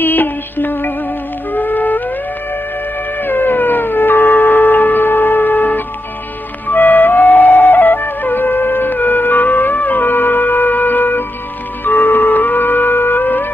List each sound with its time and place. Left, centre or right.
0.0 s music: left
3.2 s a sound: left
6.7 s music: left